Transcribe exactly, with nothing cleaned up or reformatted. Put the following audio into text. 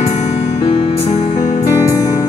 (no speech)